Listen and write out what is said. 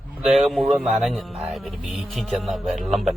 ദേഹം മുഴുവൻ നനഞ്ഞ്. പിന്നെ ബീച്ചിൽ ചെന്ന വെള്ളം.